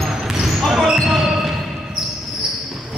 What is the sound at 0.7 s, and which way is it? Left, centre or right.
Basketball bounce, centre.